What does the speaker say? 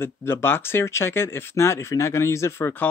The box here, check it. If not, if you're not going to use it for a call,